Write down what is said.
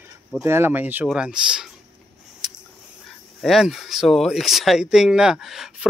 Buti na lang may insurance. Ayan, so exciting na.